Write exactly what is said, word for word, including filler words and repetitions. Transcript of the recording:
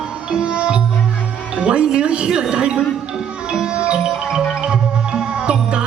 ไว้เนื้อเชื่อใจมึง ต้องการ